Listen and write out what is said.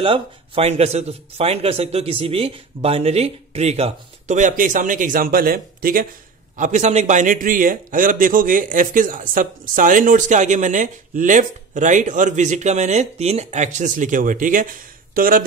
आप फाइंड कर सकते हो किसी भी बाइनरी ट्री का। तो भाई आपके सामने एक एग्जांपल है, ठीक है। आपके सामने एक बाइनरी ट्री है। अगर आप देखोगे एफ के सब सारे नोड्स के आगे मैंने लेफ्ट, राइट और विजिट का मैंने तीन एक्शंस लिखे हुए, ठीक है। तो अगर आप